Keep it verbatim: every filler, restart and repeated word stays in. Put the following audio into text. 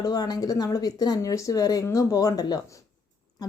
നടുവാണെങ്കിൽ നമ്മൾ വിത്തിന് അന്വേഷിച്ച് വേറെ എങ്ങും പോകണ്ടല്ലോ.